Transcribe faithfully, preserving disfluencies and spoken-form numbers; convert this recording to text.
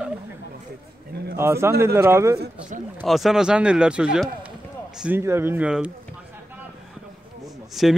Hasan dediler abi. Hasan Hasan dediler çocuğa. Sizinkiler bilmiyor herhalde. Semih.